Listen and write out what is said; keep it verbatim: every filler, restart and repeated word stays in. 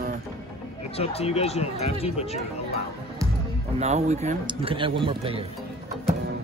It's up to you guys. You don't have to, but you're allowed. Now we can. You can add one more player.